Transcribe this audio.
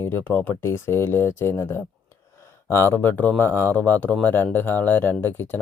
ഈ ഒരു property sale ചെയ്യുന്നത്. 6 bedroom, 6 bathroom, 2 hall, 2 kitchen.